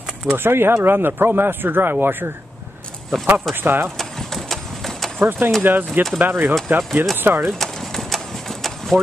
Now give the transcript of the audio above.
We'll show you how to run the ProMaster Drywasher, the puffer style. First thing he does is get the battery hooked up, get it started. Pour